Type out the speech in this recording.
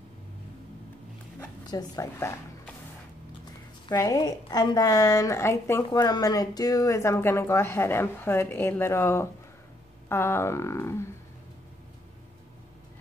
Just like that, right? And then I think what I'm gonna do is I'm gonna go ahead and put a little